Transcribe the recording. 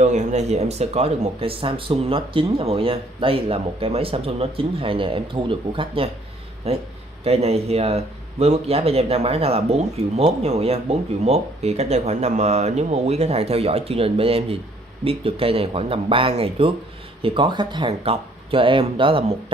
Ngày hôm nay thì em sẽ có được một cái Samsung Note 9 nha mọi người nha. Đây là một cái máy Samsung Note 9, hàng này em thu được của khách nha. Đấy, cây này thì với mức giá bên em đang bán ra là 4,1 triệu nha mọi người nha, 4,1 triệu. Thì cách đây khoảng tầm nếu mà quý khách hàng theo dõi chương trình bên em thì biết được cây này khoảng tầm 3 ngày trước thì có khách hàng cọc cho em đó là.